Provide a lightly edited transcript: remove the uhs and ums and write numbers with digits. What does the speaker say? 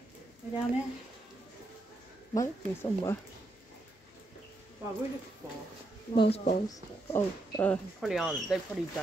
Go down here. Might be somewhere. What are we looking for? Mars bars. Oh, Probably aren't. They probably don't.